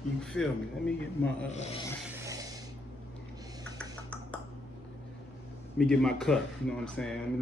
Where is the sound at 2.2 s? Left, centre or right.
Centre.